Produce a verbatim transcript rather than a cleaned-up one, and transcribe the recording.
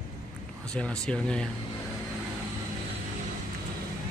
Hasil-hasilnya ya.